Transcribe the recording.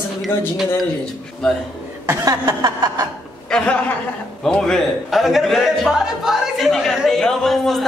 No bigodinho, né, gente? Vai. Vamos ver. Eu quero ver. Para, para, não vamos mostrar.